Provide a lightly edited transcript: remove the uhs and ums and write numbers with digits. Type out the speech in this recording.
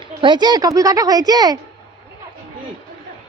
হয়েছে কপি কাটা হয়েছে?